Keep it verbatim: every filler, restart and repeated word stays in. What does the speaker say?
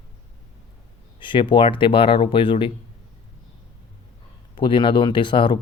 शेपू आठ ते बारा रुपये जुडी. पुदिना दोन ते सहा रुपये.